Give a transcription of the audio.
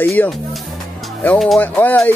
Aí, ó. Olha aí.